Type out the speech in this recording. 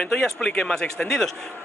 Ya expliqué más extendidos.